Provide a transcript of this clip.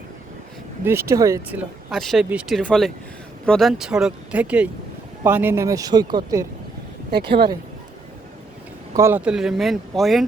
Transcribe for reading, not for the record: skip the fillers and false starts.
বৃষ্টি হয়েছিল, আর সেই বৃষ্টির ফলে প্রধান সড়ক থেকেই পানি নেমে সৈকতের একেবারে কলাতলীর মেইন পয়েন্ট।